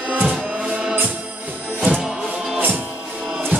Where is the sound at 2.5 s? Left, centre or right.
Right.